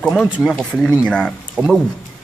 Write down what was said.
Ɔmo ntumi afulfill ne nyinaa, ɔmo awu.